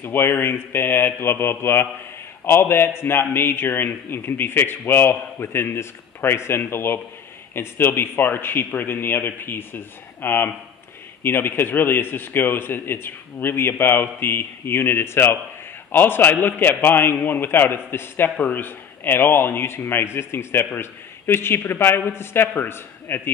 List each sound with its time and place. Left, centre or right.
0.0 s a man's voice: left